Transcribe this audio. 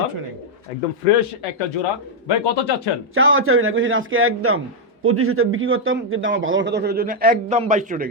কিছু নেই। একদম ফ্রেশ একটা জোড়া। ভাই, কত চাচ্ছেন? চাওয়া চাবি না কইছি, আজকে একদম 2500 বিক্রি করতাম, কিন্তু আমার ভালোবাসা দর্শকের জন্য একদম 2200 টাকা।